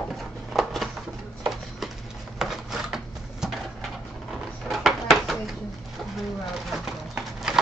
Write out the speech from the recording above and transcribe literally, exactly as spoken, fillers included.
Social message Blue Robin Fish.